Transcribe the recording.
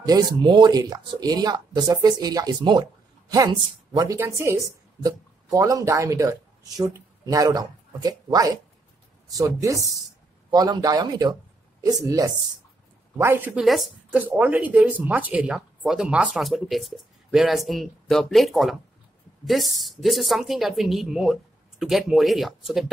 There is more area. So area, the surface area is more. Hence, what we can say is the column diameter should narrow down. Okay, why? So this column diameter is less. Why it should be less? Because already there is much area for the mass transfer to take place. Whereas in the plate column, this is something that we need more to get more area. So the